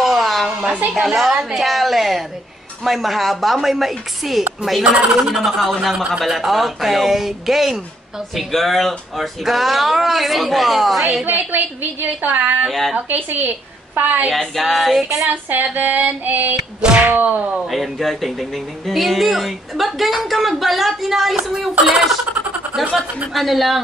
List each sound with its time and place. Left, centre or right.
0.0 s a sound: centre
1.0 s speech: centre
11.2 s a woman's voice: right
12.6 s speech: centre
12.9 s a woman's voice: right
14.3 s speech: centre
15.5 s a woman's voice: right
17.6 s speech: centre
23.3 s speech: centre